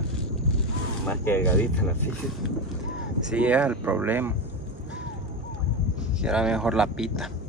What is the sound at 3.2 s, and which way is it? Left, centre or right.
Speech, centre.